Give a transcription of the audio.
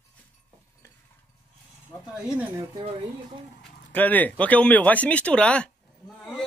Bota aí, neném, o teu aí. Cadê? Qual que é o meu? Vai se misturar. Não.